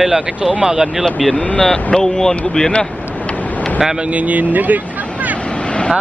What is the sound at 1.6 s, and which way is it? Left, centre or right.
Speech, centre.